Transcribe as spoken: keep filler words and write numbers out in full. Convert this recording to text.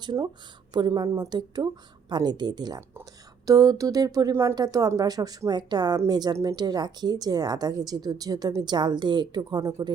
জন্য পরিমাণ মতো একটু পানি দিয়ে দিলাম। তো দুধের পরিমাণটা তো আমরা সবসময় একটা মেজারমেন্টে রাখি যে আধা কেজি দুধ যেহেতু আমি জাল দিয়ে একটু ঘন করে।